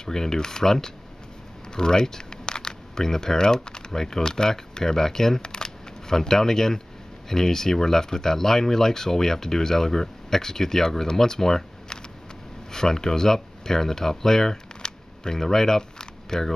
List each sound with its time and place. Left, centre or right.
0.0 s speech: centre
5.5 s camera: left
7.2 s speech: centre
14.8 s camera: left
15.3 s speech: centre